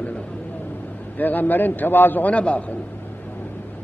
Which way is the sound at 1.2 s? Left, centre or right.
Left.